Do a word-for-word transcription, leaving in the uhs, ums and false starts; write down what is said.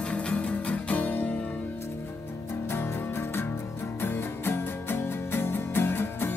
(no speech)